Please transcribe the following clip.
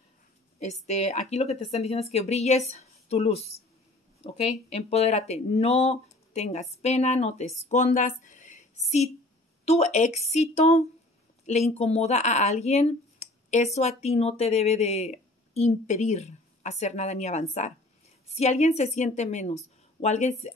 Aquí lo que te están diciendo es que brilles tu luz, ¿ok? Empodérate, no tengas pena, no te escondas. Si tu éxito le incomoda a alguien, eso a ti no te debe de impedir hacer nada ni avanzar. Si alguien se siente menos o alguien,